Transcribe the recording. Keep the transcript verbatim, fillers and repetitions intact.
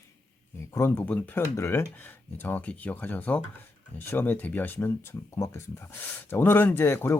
예, 그런 부분 표현들을 정확히 기억하셔서 시험에 대비하시면 참 고맙겠습니다. 자, 오늘은 이제 고려.